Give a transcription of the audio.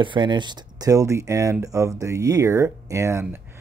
Finished till the end of the year, and